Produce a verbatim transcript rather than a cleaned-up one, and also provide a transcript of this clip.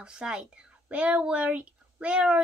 Outside. Where were where are